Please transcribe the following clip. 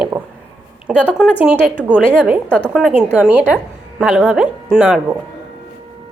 নেব। যতক্ষণ না চিনিটা একটু গলে যাবে ততক্ষণ না কিন্তু আমি এটা ভালোভাবে নাড়ব।